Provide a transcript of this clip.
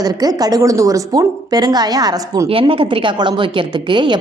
அதற்கு கடுகுளுந்து 1 ஸ்பூன், பெருங்காயம் அரை ஸ்பூன். எண்ணெய் கத்திரிக்காய் குழம்பு வைக்கிறதுக்கு.